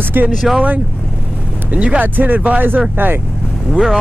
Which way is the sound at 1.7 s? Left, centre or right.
Right.